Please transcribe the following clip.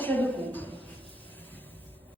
Докупи.